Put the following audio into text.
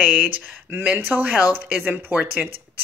Age, mental health is important.